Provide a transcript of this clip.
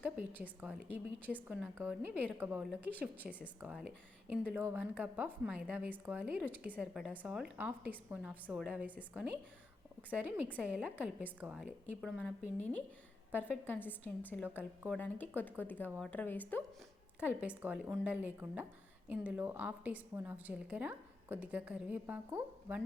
Beat చేసుకోవాలి. ఈ beat చేసుకున్న కర్డ్ని వేరొక బౌల్లోకి షిఫ్ట్ చేసేసుకోవాలి. ఇందులో 1 కప్ ఆఫ్ మైదా వేసుకోవాలి. రుచికి సరిపడా salt, half tea spoon of soda వేసేసుకొని ఒకసారి మిక్స్ అయ్యేలా కలిపేసుకోవాలి. ఇప్పుడు మన పిండిని పర్ఫెక్ట్ కన్సిస్టెన్సీలో కలుపుకోవడానికి కొద్ది కొద్దిగా వాటర్ వేస్తూ కలిపేసుకోవాలి, ఉండలు లేకుండా. ఇందులో half tea spoon of జీలకర్ర, కొద్దిగా కరివేపాకు, 1